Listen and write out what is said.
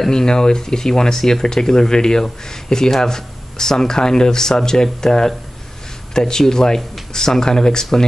Let me know if you want to see a particular video, if you have some kind of subject that you'd like some kind of explanation.